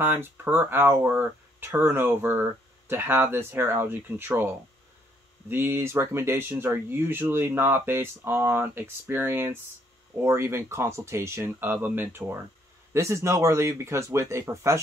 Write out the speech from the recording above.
Times per hour turnover to have this hair algae control. These recommendations are usually not based on experience or even consultation of a mentor. This is noteworthy because with a professional